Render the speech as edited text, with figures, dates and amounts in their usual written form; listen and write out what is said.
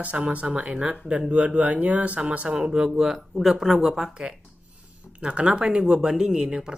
Sama-sama enak dan dua-duanya sama-sama udah pernah gua pakai. Nah, kenapa ini gua bandingin? Yang